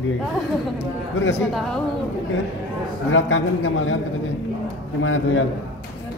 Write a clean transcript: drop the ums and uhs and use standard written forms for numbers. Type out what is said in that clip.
Dia. Bener gak sih? Nggak tahu. Berat kangen sama Leon katanya. Gimana tuh, Yan?